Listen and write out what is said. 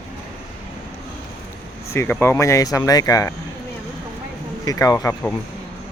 ซื้อกระเป๋ามาใหญ่ซ้ำได้กะ คือเก่าครับผม